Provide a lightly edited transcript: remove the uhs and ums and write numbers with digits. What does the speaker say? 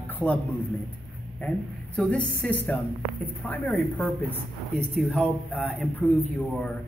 Club movement. Okay? So this system, its primary purpose is to help improve your